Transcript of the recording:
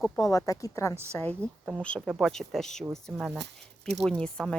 Копала такі траншеї, тому що ви бачите, що ось у мене півонії саме.